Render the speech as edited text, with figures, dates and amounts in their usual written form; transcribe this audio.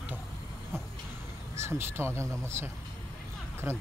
30도가 좀 넘었어요. 그런.